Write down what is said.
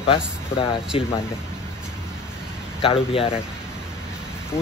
पास थोड़ा चिल मारने। कालू भी आ रहा है।